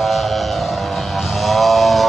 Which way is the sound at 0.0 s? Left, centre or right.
Centre.